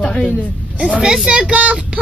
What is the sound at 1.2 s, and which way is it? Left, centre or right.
Speech, right.